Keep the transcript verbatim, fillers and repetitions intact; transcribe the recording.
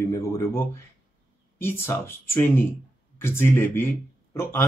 მეგობრებო, იცავს ჩვენი გრძილები, რომ.